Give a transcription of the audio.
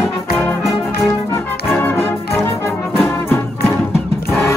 (no speech)